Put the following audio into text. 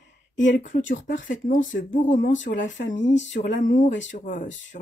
Et elle clôture parfaitement ce beau roman sur la famille, sur l'amour et sur